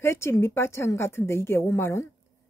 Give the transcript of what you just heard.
횟집 밑반찬 같은데 이게 5만원?